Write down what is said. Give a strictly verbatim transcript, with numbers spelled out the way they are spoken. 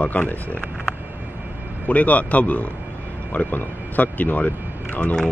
わかんないですね。これが多分、あれかな。さっきのあれ、あの